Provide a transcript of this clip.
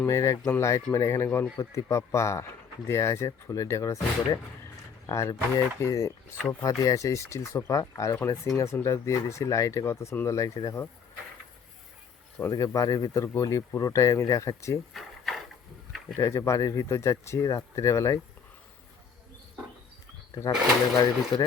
মেরে একদম লাইট মেরে এখানে গণপতি বাপ্পা দেওয়া আছে ফুলের ডেকোরেশন করে। আর ভিআইপি সোফা দিয়ে আছে, স্টিল সোফা। আর ওখানে সিংহাসনটা দিয়ে দিয়েছি, লাইটে কত সুন্দর লাগছে দেখো। তোমাদেরকে বাড়ির ভিতর গলি পুরোটাই আমি দেখাচ্ছি। এটা হচ্ছে বাড়ির ভিতর যাচ্ছি রাত্রেবেলায়, রাত্রেবেলায় বাড়ির ভিতরে।